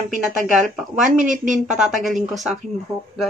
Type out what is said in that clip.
Pinatagal. 1 minute din patatagalin ko sa aking buhok, guys.